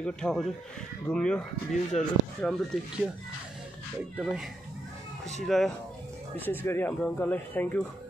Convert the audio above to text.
ठाउँहरू घुम्यो, भ्युजहरू राम्रो देखियो, एकदमै खुसी लाग्यो। विशेष गरी हाम्रो अङ्कललाई thank you.